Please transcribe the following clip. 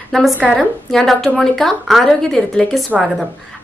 നമസ്കാരം, ഞാൻ doctor Monica. ആരോഗ്യ തീരത്തിലേക്ക് സ്വാഗതം.